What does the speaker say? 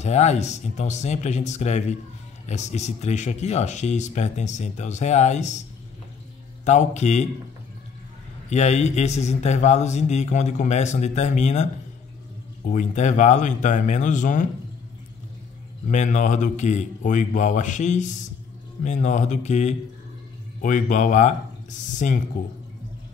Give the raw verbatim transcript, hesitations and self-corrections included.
Reais. Então, sempre a gente escreve esse trecho aqui, ó, x pertencente aos reais, tal que... E aí, esses intervalos indicam onde começa, onde termina o intervalo. Então, é menos um menor do que ou igual a x, menor do que ou igual a cinco.